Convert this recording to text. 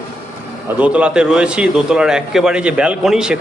দোতলাতে রয়েছি, দোতলার একেবারে যে ব্যালকনি।